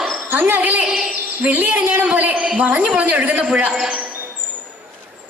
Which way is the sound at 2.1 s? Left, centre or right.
Right.